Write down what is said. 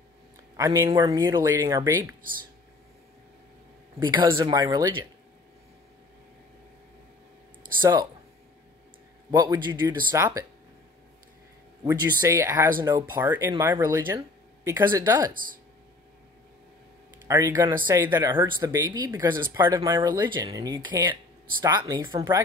I mean, we're mutilating our babies because of my religion. So, what would you do to stop it? Would you say it has no part in my religion? Because it does. Are you going to say that it hurts the baby because it's part of my religion and you can't stop me from practicing?